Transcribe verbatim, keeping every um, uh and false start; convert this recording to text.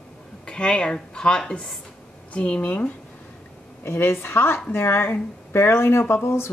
Okay, our pot is steaming. It is hot. There are barely no bubbles.